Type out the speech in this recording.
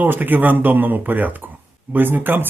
Знову ж таки в рандомному порядку. Близнюкам.